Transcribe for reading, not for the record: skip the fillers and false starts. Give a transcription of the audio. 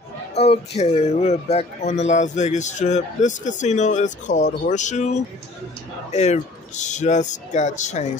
Okay, we're back on the Las Vegas Strip. This casino is called Horseshoe. It just got changed.